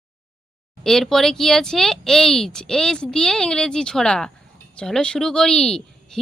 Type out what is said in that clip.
এরপরে কি আছে? এইচ। এইচ দিয়ে ইংরেজি ছড়া। চলো শুরু করি।